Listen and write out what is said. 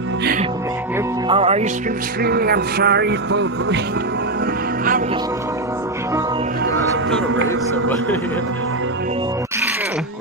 Are you streaming? I'm sorry, Popo. I'm just Gosh, I'm trying to raise somebody.